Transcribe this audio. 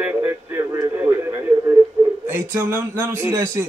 That shit real quick, man. Hey, Tim, let him see that shit.